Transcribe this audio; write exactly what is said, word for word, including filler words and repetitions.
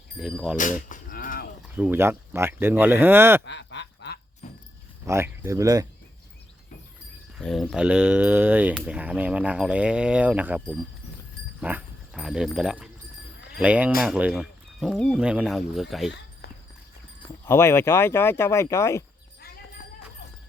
เดินก่อนเลย รู้ยักษ์ไปเดินก่อนเลยเฮ้อ ไปเดินไปเลย เดินไปเลยไปหาแม่มะนาวแล้วนะครับ ผม มาพาเดินไปแล้ว แรงมากเลยมันโอ้แม่มะนาวอยู่ไกลๆเอาไว้ไว้จอยจอยจะไว้จอย